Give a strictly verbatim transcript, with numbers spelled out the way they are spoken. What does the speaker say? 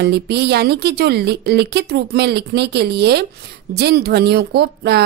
लिपि, यानी कि जो लिखित रूप में लिखने के लिए जिन ध्वनियों को।